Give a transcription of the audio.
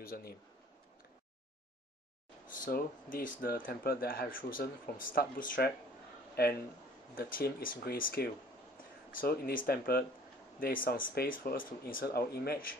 Username. So this is the template that I have chosen from Startbootstrap, and the theme is grayscale. So in this template, there is some space for us to insert our image.